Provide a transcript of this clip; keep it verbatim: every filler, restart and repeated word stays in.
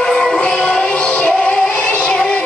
विशेष।